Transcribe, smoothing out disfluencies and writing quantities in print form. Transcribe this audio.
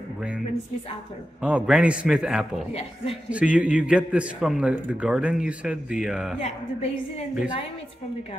Granny Smith apple. Oh, Granny Smith apple. Yeah, exactly. So you get this from the garden, you said? Yeah, the basil and the lime, it's from the garden.